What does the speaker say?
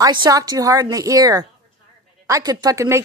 I shocked you hard in the ear. I could fucking make